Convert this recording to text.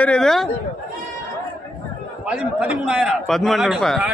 இது 13,000. 13 రూపాయలు.